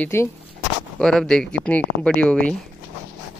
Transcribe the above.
थी और अब देख कितनी बड़ी हो गई।